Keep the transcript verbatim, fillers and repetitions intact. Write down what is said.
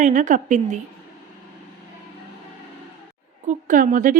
పైన కప్పింది. కుక్క మొదటి.